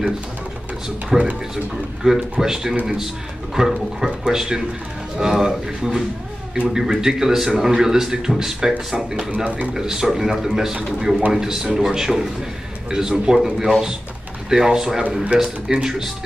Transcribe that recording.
It's a good question, and it's a credible question. It would be ridiculous and unrealistic to expect something for nothing. That is certainly not the message that we are wanting to send to our children. It is important that they also have an invested interest.